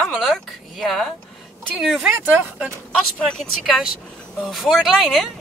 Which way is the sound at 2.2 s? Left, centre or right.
Centre.